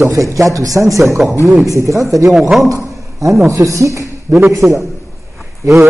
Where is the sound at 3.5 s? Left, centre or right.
Right.